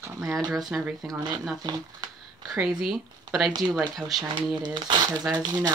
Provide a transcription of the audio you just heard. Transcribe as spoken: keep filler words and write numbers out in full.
Got my address and everything on it, nothing crazy, but I do like how shiny it is because, as you know,